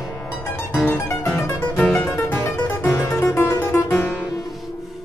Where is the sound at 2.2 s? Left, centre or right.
Left.